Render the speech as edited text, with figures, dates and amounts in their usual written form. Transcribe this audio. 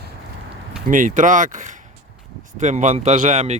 Мій трак з тим вантажем,